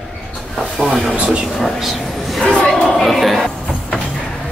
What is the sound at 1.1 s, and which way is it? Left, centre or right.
Speech, right.